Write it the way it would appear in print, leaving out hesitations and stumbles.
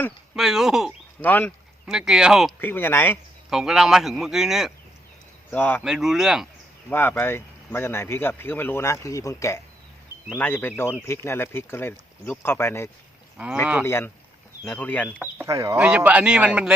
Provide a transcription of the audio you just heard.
ไม่รู้ นนท์ ไม่เกี่ยว พริกมาจากไหน ผมกำลังมาถึงเมื่อกี้นี้ ก็ ไม่รู้เรื่อง ว่าไปมาจากไหนพริกอะพริกก็ไม่รู้นะพี่เพิ่งแกะ มันน่าจะไปโดนพริกเนี่ยแหละพริกก็เลยยุบเข้าไปในเม็ดทุเรียนเนื้อทุเรียน ใช่เหรอ ไม่ใช่อันนี้มัน